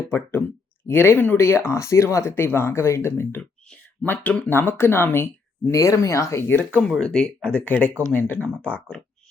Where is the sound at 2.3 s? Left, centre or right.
Left.